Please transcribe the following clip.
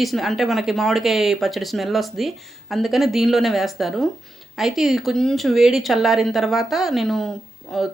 అంటే మనకి మామిడికాయ పచ్చడి స్మెల్ వస్తుంది, అందుకని దీనిలోనే వేస్తారు. అయితే ఇది కొంచెం వేడి చల్లారిన తర్వాత నేను.